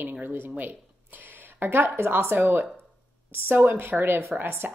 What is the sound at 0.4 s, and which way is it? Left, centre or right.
A woman's voice, right.